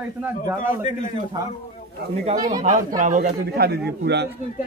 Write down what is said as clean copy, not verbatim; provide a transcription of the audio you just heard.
इतना ज्यादा लकड़ी इसमें था, निकालने में हालत खराब होगा, तो दिखा दीजिए पूरा।